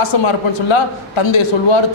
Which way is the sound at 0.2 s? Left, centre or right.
Left.